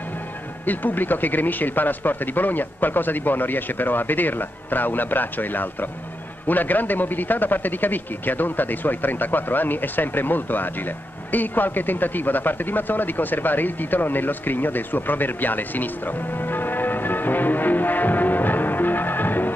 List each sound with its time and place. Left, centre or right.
0.7 s speech: left